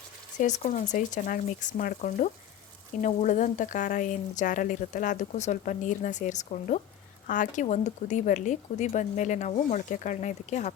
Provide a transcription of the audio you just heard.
ಸೇರಿಸ್ಕೊಂಡು ಒಂದ್ಸರಿ ಚೆನ್ನಾಗಿ ಮಿಕ್ಸ್ ಮಾಡಿಕೊಂಡು, ಇನ್ನು ಉಳಿದಂಥ ಖಾರ ಏನು ಜಾರಲ್ಲಿರುತ್ತಲ್ಲ ಅದಕ್ಕೂ ಸ್ವಲ್ಪ ನೀರನ್ನ ಸೇರಿಸ್ಕೊಂಡು ಹಾಕಿ ಒಂದು ಕುದಿ ಬರಲಿ. ಕುದಿ ಬಂದಮೇಲೆ ನಾವು ಮೊಳಕೆ ಕಾಳನ್ನ ಇದಕ್ಕೆ.